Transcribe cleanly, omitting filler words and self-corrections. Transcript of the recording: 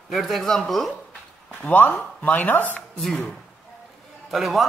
Let's example 1 minus 0। তাহলে 1।